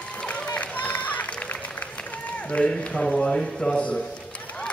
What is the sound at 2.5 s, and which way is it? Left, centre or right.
A man's voice, left.